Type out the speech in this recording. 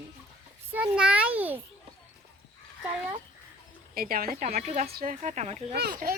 So nice. চলো। এটা আমাদের টমেটো গাছটা দেখা, টমেটো গাছটা।